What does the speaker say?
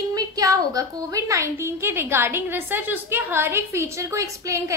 में क्या होगा, कोविड-19 के रिगार्डिंग रिसर्च उसके हर एक फीचर को एक्सप्लेन।